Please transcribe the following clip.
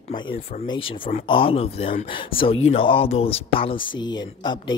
My information from all of them. So, you know, all those policy and updates.